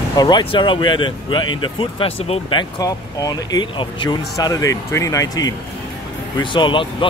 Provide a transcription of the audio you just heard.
All right, Sarah, we are in the Food Festival Bangkok on the 8th of June, Saturday, 2019. We saw lots